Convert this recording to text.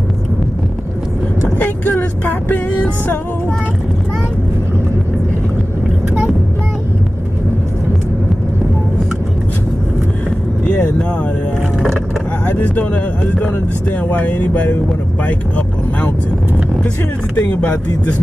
My ankle is popping, so. Yeah, no, I just don't understand why anybody would want to bike up a mountain. Because here's the thing about this.